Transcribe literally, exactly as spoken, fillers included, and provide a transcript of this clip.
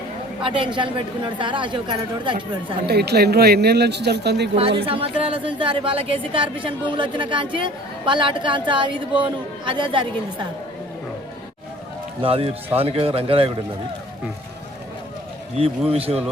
ఆ టెన్షన్ పెట్టుకున్నాడు సార్. అశోక్ అనేటోడు చచ్చిపోయాడు సార్. అంటే ఇట్లా ఎన్ని రోజు ఎన్ని ఏళ్ళ నుంచి జరుగుతుంది పది గొడవలు? సంవత్సరాల నుంచి సార్. వాళ్ళకి ఎస్సీ కార్పొరేషన్ భూములు వచ్చిన కాంచి వాళ్ళు అటు కాంచ ఇది పోను అదే జరిగింది సార్. నాది స్థానిక రంగనాయకుడు నాది. ఈ భూమి విషయంలో.